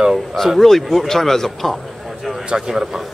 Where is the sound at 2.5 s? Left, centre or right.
Right.